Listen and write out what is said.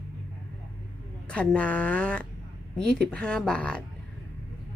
คะน้า 25 บาท